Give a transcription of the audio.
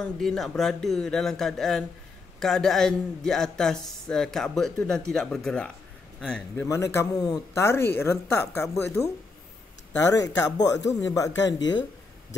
Dia nak berada dalam keadaan di atas cupboard tu dan tidak bergerak. Kan? Bila mana kamu tarik rentap cupboard tu, tarik cupboard tu, menyebabkan dia.